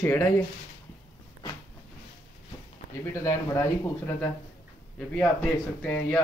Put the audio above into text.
Shade है ये भी डिज़ाइन बड़ा ही खूबसूरत है, ये भी आप देख सकते हैं। ये।